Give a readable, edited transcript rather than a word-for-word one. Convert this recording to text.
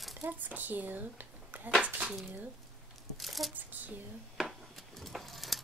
That's cute. That's cute. That's cute.